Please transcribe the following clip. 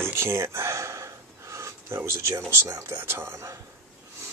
You can't. That was a gentle snap that time.